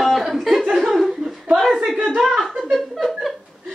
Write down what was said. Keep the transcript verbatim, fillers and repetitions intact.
Pare să că da!